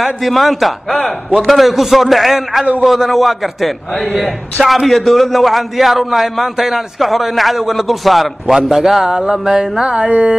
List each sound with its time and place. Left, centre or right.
0.0 s a man's voice: centre
9.2 s music: right
9.9 s speech: right